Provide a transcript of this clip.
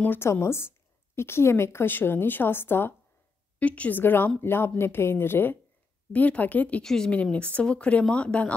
Yumurtamız, 2 yemek kaşığı nişasta, 300 gram labne peyniri, 1 paket 200 milimlik sıvı krema. Ben